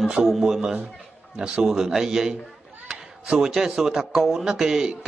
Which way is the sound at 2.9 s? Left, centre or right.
Centre.